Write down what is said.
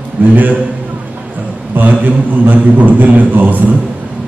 വലിയ ഭാഗ്യം ഉണ്ടാക്കി കൊടുത്തില്ല തോമസിന്.